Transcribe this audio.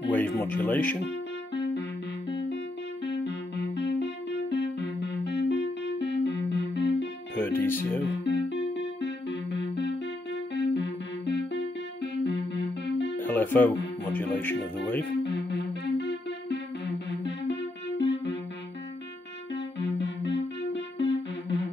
Wave modulation. Per DCO. LFO modulation of the wave.